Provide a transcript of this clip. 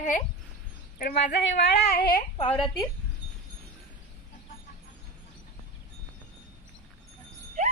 आहे. तर माझा हे वाडा आहे वावरातील.